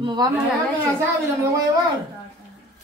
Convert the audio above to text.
Como vamos la leche. Sábila, me lo voy a llevar.